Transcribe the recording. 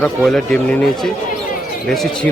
কোয়েলের ডিম নিয়ে নিয়েছি, বেশি ছিল।